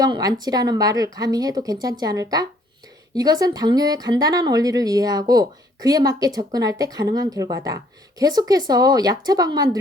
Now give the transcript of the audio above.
완치라는 말을 감히 해도 괜찮지 않을까? 이것은 당뇨의 간단한 원리를 이해하고 그에 맞게 접근할 때 가능한 결과다. 계속해서 약 처방만